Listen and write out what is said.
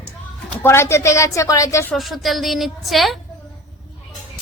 কড়াই তেতে গেছে, কড়াইতে সরষের তেল দিয়ে নিচ্ছে।